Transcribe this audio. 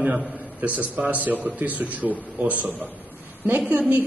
Te se spasi oko 1000 osoba. Neki od njih.